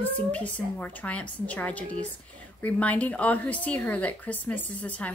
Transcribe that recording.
Witnessing peace and war, triumphs and tragedies, reminding all who see her that Christmas is a time.